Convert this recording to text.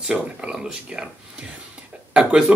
Parlandoci chiaro. A questo